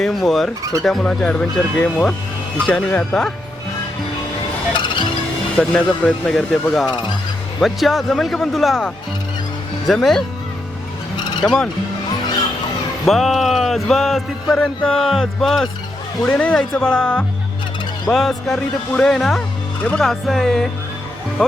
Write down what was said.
गेमवर, छोट्या मुलांच्या ॲडव्हेंचर गेमवर ईशान्वी आता चढण्याचा प्रयत्न करते बघा. बच्चा, जमेल का पण तुला? जमेल? Come on. बस बस, तिथपर्यंतच बस, पुढे नाही जायचं बाळा, बस. कारण इथे पुढे आहे ना, हे बघा असं आहे. हो.